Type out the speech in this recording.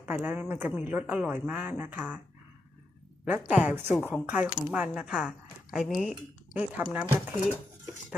ไปแล้วมันจะมีรสอร่อยมากนะคะ แล้วแต่สูตรของใครของมันนะคะอันนี้นี่ทำน้ำกะทิ